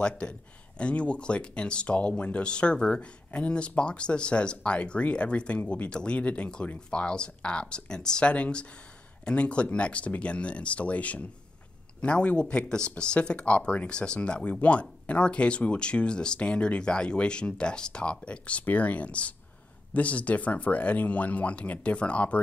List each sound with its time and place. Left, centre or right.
0.0 s speech: centre